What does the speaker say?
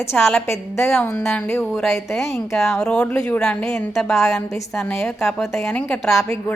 చాలా పెద్దగా ఉందండి ఊరైతే. ఇంకా రోడ్లు చూడండి ఎంత బాగా అనిపిస్తున్నాయో. కాకపోతే కానీ ఇంకా ట్రాఫిక్ కూడా.